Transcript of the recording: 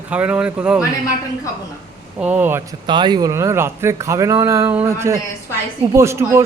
খাবে না মানে কোথাও? মানে মাটন খাবো না। ও আচ্ছা, তাই বলো না, রাত্রে খাবে না মানে আমার মনে হচ্ছে মানে স্পাইসি উপোস টুপোস।